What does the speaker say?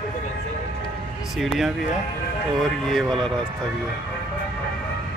सीढ़ियाँ भी है और ये वाला रास्ता भी है।